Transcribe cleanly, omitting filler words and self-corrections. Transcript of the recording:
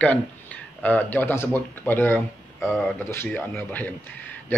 Jawatan tersebut kepada Datuk Seri Anwar Ibrahim.